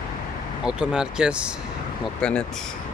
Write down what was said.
Otomerkez.net.